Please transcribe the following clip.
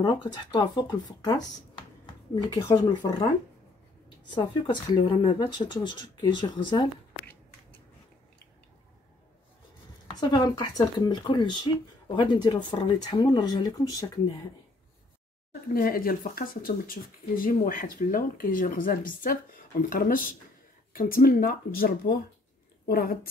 وكتحطوها فوق الفقاس ملي كيخرج من الفران صافي، وكتخليوه راه ما باتش. نتوما شفتوا كيجي غزال صافي. غنبقى حتى نكمل كلشي وغادي نديرو الفران يتحمر ونرجع لكم الشكل النهائي. الشكل النهائي ديال الفقاس نتوما تشوف كيجي موحد في اللون، كيجي غزال بزاف ومقرمش. كنتمنى تجربوه وراه.